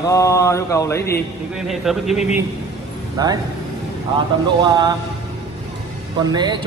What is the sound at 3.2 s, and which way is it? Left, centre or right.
Speech, centre.